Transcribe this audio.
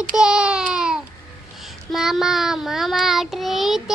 Mama, mama, treat.